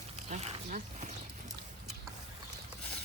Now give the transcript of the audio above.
ไปนะ